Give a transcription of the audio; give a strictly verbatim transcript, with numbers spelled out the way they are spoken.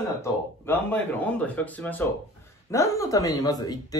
ウナと岩盤浴の温度を比較しましょう。何のためにまず一定